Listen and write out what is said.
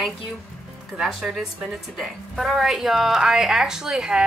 Thank you, because I sure did spend it today. But alright y'all, I actually have